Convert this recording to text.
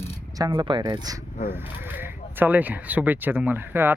चांगला पायरा आहे. हो. चालेल, शुभेच्छा तुम्हाला.